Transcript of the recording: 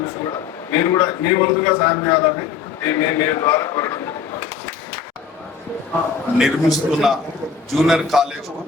కూడా మీరు కూడా మీ వంతుగా సాయం చేయాలని మీ ద్వారా కోరడం. నిర్మిస్తున్న జూనియర్ కాలేజ్.